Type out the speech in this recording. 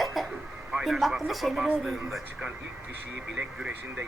Benim hakkımda Paylaş WhatsApp'a şeyleri öğreniyoruz. bastığında çıkan ilk kişiyi bilek güreşinde.